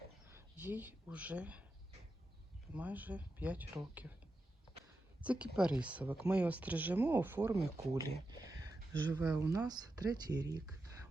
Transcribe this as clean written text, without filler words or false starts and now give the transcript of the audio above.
Їй уже майже 5 років. Це кипарисовик. Ми його стрижемо у формі кулі. Живе у нас третій рік.